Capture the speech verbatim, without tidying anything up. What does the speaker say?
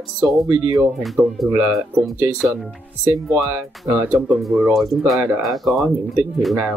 Số video hàng tuần thường lệ cùng Jason xem qua uh, trong tuần vừa rồi chúng ta đã có những tín hiệu nào.